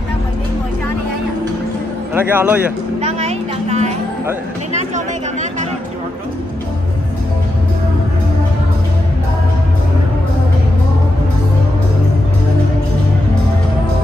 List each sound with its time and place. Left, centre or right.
2.1 s speech: centre
3.0 s a sound: right
4.7 s chatter: right